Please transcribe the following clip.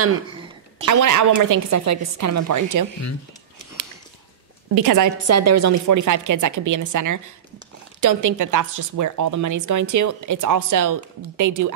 I want to add one more thing because I feel like this is kind of important too. Because I said there was only 45 kids that could be in the center. Don't think that that's just where all the money's going to. It's also, they do.